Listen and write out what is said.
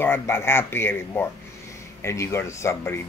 I'm not happy anymore. And you go to somebody.